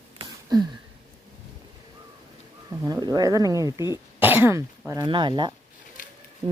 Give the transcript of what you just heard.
അങ്ങനെ ഒരു വഴുതനങ്ങ കിട്ടി, ഒരെണ്ണമല്ല.